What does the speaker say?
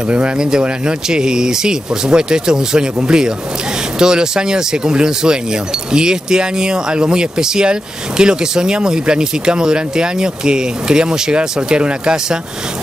Primeramente, buenas noches y sí, por supuesto, esto es un sueño cumplido. Todos los años se cumple un sueño y este año algo muy especial, que es lo que soñamos y planificamos durante años, que queríamos llegar a sortear una casa.